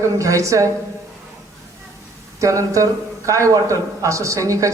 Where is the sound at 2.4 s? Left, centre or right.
Right.